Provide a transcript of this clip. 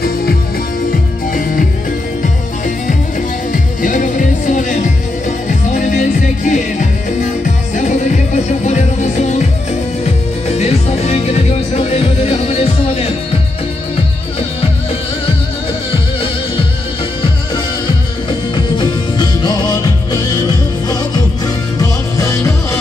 Ya Rabbi Salim, Salim Zeki, Sefadaki Paşa Kale Ramazan, Bir sabrı gene diyor Sıra Ödülü Hamale Salim.